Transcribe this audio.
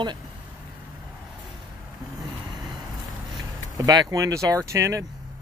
On it. The back windows are tinted.